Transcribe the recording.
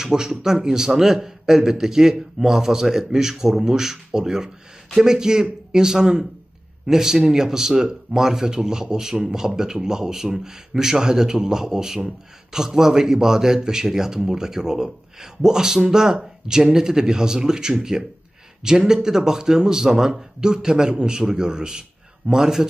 Başıboşluktan insanı elbette ki muhafaza etmiş, korumuş oluyor. Demek ki insanın nefsinin yapısı marifetullah olsun, muhabbetullah olsun, müşahedetullah olsun, takva ve ibadet ve şeriatın buradaki rolü. Bu aslında cennete de bir hazırlık çünkü. Cennette de baktığımız zaman dört temel unsuru görürüz. Marifet.